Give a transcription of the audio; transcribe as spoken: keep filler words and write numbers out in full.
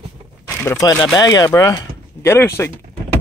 Better flatten that bag out, bro. Get her.